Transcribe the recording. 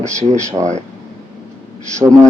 শেষ হয়। সময়।